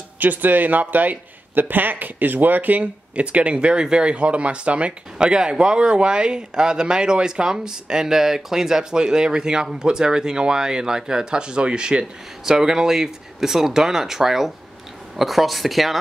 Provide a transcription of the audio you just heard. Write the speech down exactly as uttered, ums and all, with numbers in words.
Just an update. The pack is working. It's getting very, very hot on my stomach. Okay, while we're away, uh, the maid always comes and uh, cleans absolutely everything up and puts everything away and like uh, touches all your shit. So we're gonna leave this little donut trail across the counter.